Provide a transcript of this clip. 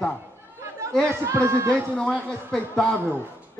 Esse presidente não é respeitável.